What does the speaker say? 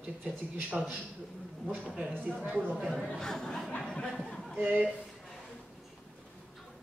Peut-être fatiguée, je parle. Moi, je pourrais rester trop longtemps.